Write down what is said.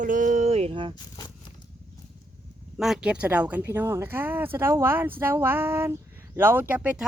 เลยนะคะ มาเก็บสะเดากันพี่น้องนะคะสะเดาหวานสะเดาหวาน เราจะไปท